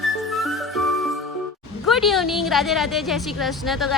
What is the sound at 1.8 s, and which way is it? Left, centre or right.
A woman's voice, centre.